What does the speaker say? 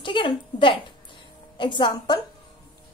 ठीक है ना, that. Example.